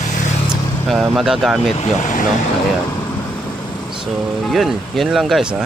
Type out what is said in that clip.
Magagamit nyo, no? Ayan. So yun lang guys, ha.